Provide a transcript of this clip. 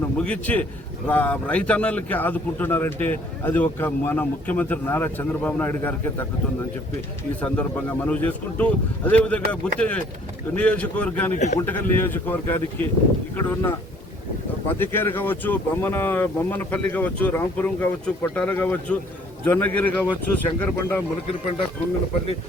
ముగించి రైతన్నలకి ఆదుకుంటున్నారంటే అది ఒక మన ముఖ్యమంత్రి నారా చంద్రబాబు నాయుడు గారికే దక్కుతుందని చెప్పి ఈ సందర్భంగా మనవి చేసుకుంటూ, అదేవిధంగా గుత్తి నియోజకవర్గానికి, గుంతకల్ నియోజకవర్గానికి ఇక్కడ ఉన్న మద్దికేర కావచ్చు, బొమ్మనపల్లి కావచ్చు, రాంపురం కావచ్చు, కొట్టాల కావచ్చు, జొన్నగిరి కావచ్చు, శంకరబండ, ములకిరిపండ, కొంగనపల్లి,